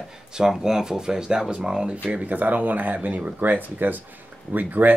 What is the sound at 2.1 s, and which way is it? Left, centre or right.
Speech, right.